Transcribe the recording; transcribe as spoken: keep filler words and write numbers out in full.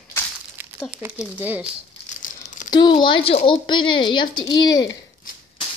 What the frick is this? Dude, why'd you open it? You have to eat it.